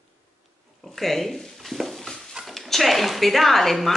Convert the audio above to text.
Ok? C'è il pedale, ma